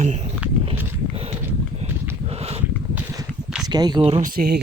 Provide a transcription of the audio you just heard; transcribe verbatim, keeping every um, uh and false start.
Sky Guru si.